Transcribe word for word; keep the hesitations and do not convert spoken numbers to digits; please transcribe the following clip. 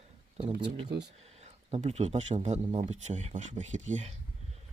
То на Bluetooth. Це Bluetooth? На Bluetooth, бачиш, мабуть, цей, бачиш, вихід є.